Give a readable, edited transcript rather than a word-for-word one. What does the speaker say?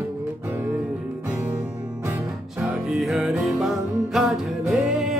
परदेश। शाखी हरी पंखा झले।